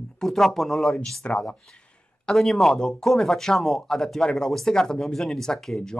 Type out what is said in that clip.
Purtroppo non l'ho registrata. Ad ogni modo, come facciamo ad attivare però queste carte? Abbiamo bisogno di saccheggio.